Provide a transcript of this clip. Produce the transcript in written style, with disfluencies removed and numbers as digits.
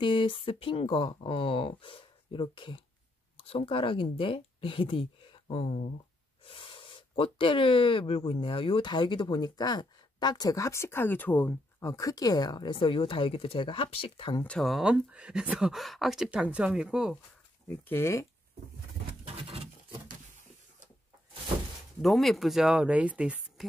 Finger, 이렇게 손가락인데 lady, 꽃대를 물고 있네요. 요 다육이도 보니까 딱 제가 합식하기 좋은 크기예요. 그래서 요 다육이도 제가 합식 당첨. 그래서 합식 당첨이고 이렇게 너무 예쁘죠? Ladies.